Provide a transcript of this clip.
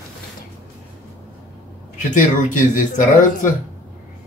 В четыре руки здесь стараются.